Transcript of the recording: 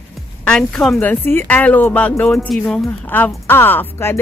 And come down. See, I low bag don't even have half, because